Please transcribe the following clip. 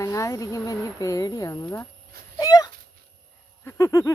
അനങ്ങാതിരിക്കുമ്പോൾ എനിക്ക് പേടിയാവുന്നതാ. അയ്യോ.